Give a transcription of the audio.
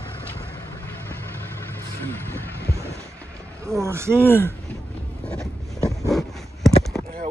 You know what I'm saying? Yeah,